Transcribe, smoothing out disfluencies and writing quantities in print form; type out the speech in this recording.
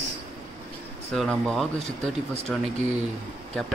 So நம்ம August 31 அன்னைக்கு captain.